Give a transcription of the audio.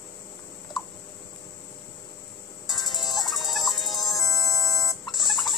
(no speech)